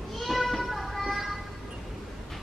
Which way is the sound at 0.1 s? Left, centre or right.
Centre.